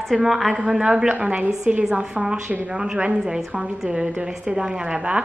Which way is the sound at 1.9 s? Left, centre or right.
Centre.